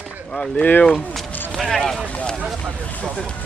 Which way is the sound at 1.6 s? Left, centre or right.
Centre.